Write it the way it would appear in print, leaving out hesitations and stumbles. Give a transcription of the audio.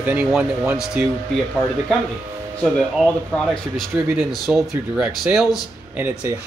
Anyone that wants to be a part of the company. So that all the products are distributed and sold through direct sales, and it's a